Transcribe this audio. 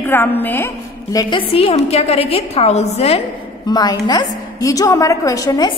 ग्राम में let us सी हम क्या करेंगे, 1000 माइनस ये जो हमारा क्वेश्चन है।